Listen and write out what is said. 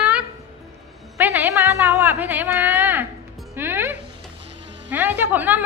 ไปไหนมาเราอ่ะ ไปไหนมา หืม ฮะเจ้าผมหน้า